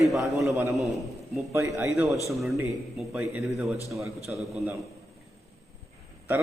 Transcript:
ఈ భాగంలో మనము 35వ వచనం నుండి 38వ వచనం వరకు చదువుకుందాం.